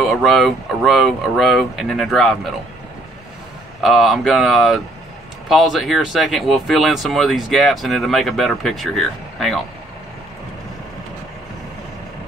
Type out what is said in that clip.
A row, a row, a row, and then a drive middle. I'm gonna pause it here a second. We'll fill in some more of these gaps and it'll make a better picture here. Hang on.